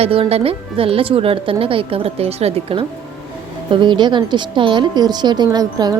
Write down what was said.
അതുകൊണ്ട് തന്നെ ഇത് നല്ല ചൂടോടെ തന്നെ കഴിക്കാൻ പ്രത്യേകം ശ്രദ്ധിക്കണം. അപ്പോൾ വീഡിയോ കണ്ടിട്ട് ഇഷ്ടമായാൽ തീർച്ചയായിട്ടും നിങ്ങളുടെ അഭിപ്രായങ്ങൾ.